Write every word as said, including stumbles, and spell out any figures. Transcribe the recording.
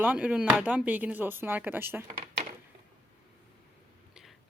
Olan ürünlerden bilginiz olsun arkadaşlar.